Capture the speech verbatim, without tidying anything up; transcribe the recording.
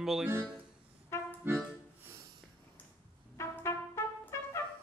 Trembling.